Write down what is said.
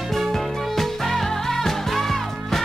(no speech)